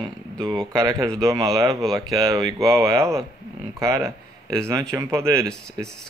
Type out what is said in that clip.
Do cara que ajudou a Malévola, que era igual a ela, um cara, eles não tinham poderes. Esses